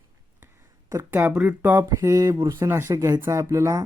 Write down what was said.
तर कॅब्रिटॉप हे बुरशीनाशक घ्यायचं आहे आपल्याला.